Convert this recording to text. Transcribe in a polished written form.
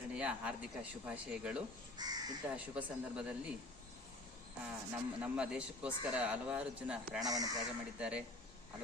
ಹಾರ್ದಿಕ ಶುಭಾಶಯಗಳು. ಇಂತಹ ಶುಭ ಸಂದರ್ಭದಲ್ಲಿ ನಮ್ಮ ದೇಶಕ್ಕೋಸ್ಕರ ಹಲವಾರು ಜನ ಪ್ರಾಣವನ್ನು ತ್ಯಾಗ ಮಾಡಿದ್ದಾರೆ.